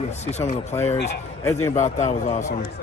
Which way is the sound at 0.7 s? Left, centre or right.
Centre.